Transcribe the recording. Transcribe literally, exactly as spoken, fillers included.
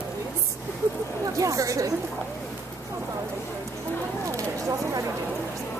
Yeah, true. She's also riding.